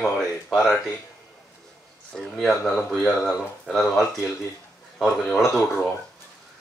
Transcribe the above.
அவரை பாராட்டி, அது உண்மையாக இருந்தாலும் பொய்யா இருந்தாலும் எல்லோரும் வாழ்த்தி எழுதி அவர் கொஞ்சம் வளர்த்து விட்ருவோம்.